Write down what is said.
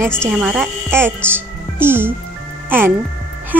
Next है हमारा HEN।